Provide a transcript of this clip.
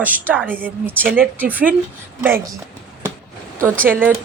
10টা। আর এই যে ছেলের টিফিন ম্যাগি। তো ছেলে।